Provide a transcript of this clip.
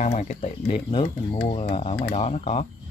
Ngoài cái tiệm điện nước mình mua là ở ngoài đó nó có.